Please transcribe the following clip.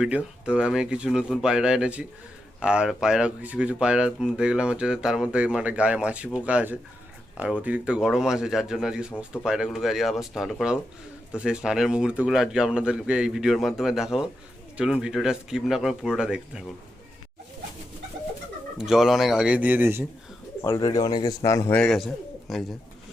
Video. তো আমি কিছু নতুন পায়রা এনেছি, আর পায়রা কিছু কিছু পায়রা দেখলাম হচ্ছে যে তার মধ্যে মানে গায়ে মাছি পোকা আছে আর অতিরিক্ত গরম আছে, যার জন্য আজকে সমস্ত পায়রাগুলোকে আজকে আবার স্নান করাবো। তো সেই স্নানের মুহূর্তগুলো আজকে আপনাদেরকে এই ভিডিওর মাধ্যমে দেখাবো। চলুন ভিডিওটা স্কিপ না করে পুরোটা দেখতে থাকুন। জল অনেক আগেই দিয়ে দিয়েছি, অলরেডি অনেকে স্নান হয়ে গেছে। এই যে।